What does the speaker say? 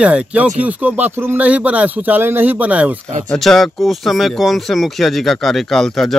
है, क्योंकि उसको बाथरूम नहीं बनाए, शौचालय नहीं बनाए उसका। अच्छा, उस समय कौन से मुखिया जी का कार्यकाल था जब?